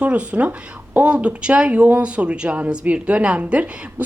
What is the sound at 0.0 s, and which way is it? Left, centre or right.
Speech, right.